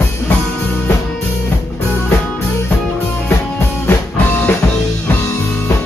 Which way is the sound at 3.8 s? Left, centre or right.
Left.